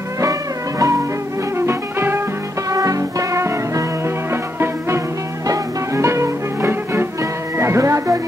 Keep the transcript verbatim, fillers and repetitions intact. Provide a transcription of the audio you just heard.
Γεια σου ρε Αντώνη.